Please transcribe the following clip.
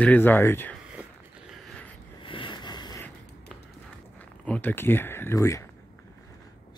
Зрізають. Отакі льви.